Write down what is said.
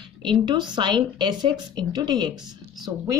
into sin sx into dx. So we